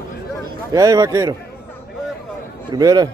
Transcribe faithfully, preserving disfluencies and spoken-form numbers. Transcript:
E aí, vaqueiro? Primeira?